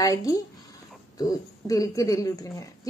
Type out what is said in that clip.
आएगी। तो डेली के डेली रूटीन है।